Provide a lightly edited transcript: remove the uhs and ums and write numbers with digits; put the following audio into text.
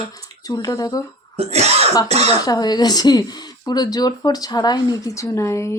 চুলটা দেখো পাখির বাসা হয়ে গেছে, পুরো জোট ফোট ছাড়াইনি কিছু নাই।